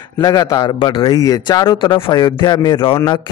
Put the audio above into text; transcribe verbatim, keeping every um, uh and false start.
लगातार बढ़ रही है। चारों तरफ अयोध्या में रौनक।